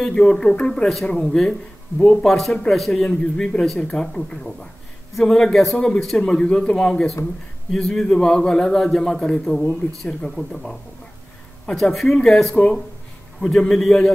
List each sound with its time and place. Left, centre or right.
0.0 s a man's voice: centre
3.1 s a man's voice: centre